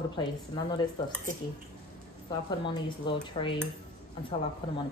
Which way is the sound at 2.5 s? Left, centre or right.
Centre.